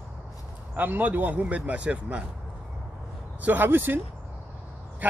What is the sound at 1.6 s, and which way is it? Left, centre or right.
Speech, centre.